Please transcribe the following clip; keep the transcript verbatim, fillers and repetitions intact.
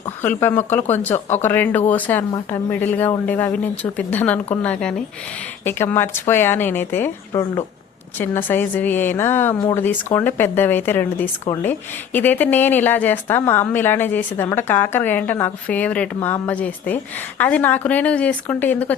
ఉల్లిపాయ ముక్కలు కొంచెం ఒక రెండు కోసే అనమాట, మిడిల్గా ఉండేవి. అవి నేను చూపిద్దాను అనుకున్నా కానీ ఇక మర్చిపోయా నేనైతే. రెండు చిన్న సైజువి అయినా మూడు తీసుకోండి, పెద్దవి అయితే రెండు తీసుకోండి. ఇదైతే నేను ఇలా చేస్తా, మా అమ్మ ఇలానే చేసేది అనమాట. కాకరకాయ అంటే నాకు ఫేవరెట్, మా అమ్మ చేస్తే. అది నాకు నేను చేసుకుంటే ఎందుకో.